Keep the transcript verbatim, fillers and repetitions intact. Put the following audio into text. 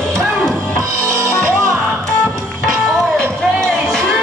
Two, one, okay.